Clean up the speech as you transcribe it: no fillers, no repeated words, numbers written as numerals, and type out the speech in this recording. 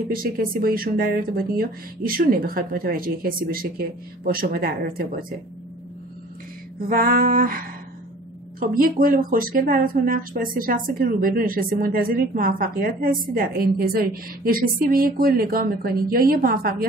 بشه کسی با ایشون در ارتباطی یا ایشون نمی‌خواد متوجه کسی بشه که با شما در ارتباطه. و خب یه گل خوشگل براتون نقش بسته. شخصی که روبرو نشستی، منتظر یک موفقیت هستی، در انتظاری نشستی به یک گل نگاه می‌کنی یا یه موفقیت.